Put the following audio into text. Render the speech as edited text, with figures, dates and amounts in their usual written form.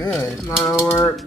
Good. Not gonna work.